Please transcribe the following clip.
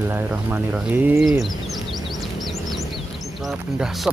Bismillahirrahmanirrahim. Kita pindah.